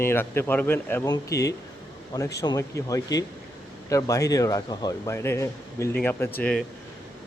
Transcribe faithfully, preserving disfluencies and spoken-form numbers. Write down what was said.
রাখতে পারবেন। এবং কি অনেক সময় কি হয় কি, এটার বাইরেও রাখা হয়, বাইরে বিল্ডিং আপনার যে।